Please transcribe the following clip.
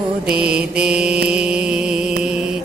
दे दे।